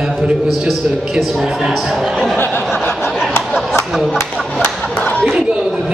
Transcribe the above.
But it was just a Kiss reference. So we can go with